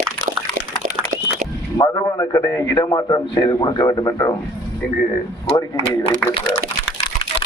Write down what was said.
மதுபான கடையை இடமாற்றம் செய்து கொடுக்க வேண்டும் என்றும் இங்கு கோரிக்கையை வைத்திருக்கிறார்.